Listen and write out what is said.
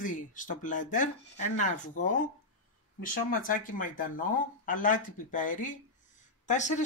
Στο μπλέντερ, ένα αυγό, μισό ματσάκι μαϊντανό, αλάτι, πιπέρι, 4